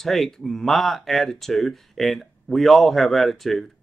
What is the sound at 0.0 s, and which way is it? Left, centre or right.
Speech, centre.